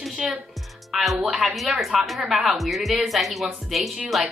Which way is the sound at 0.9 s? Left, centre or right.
Centre.